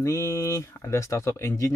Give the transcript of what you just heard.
Ini ada start stop engine.